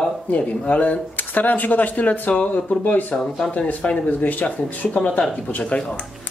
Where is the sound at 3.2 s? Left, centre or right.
Centre.